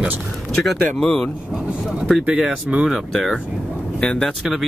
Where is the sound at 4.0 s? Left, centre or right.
Centre.